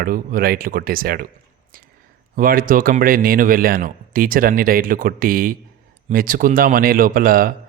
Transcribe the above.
రైట్లు కొట్టేశాడు. వాడి తోకంబడే నేను వెళ్ళాను. టీచర్ అన్ని రైట్లు కొట్టి మెచ్చుకుందామనే లోపల.